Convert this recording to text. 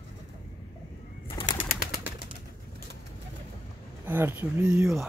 Her türlü yiyorlar.